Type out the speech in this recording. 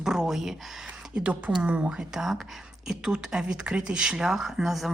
Зброї і допомоги, так? І тут відкритий шлях на.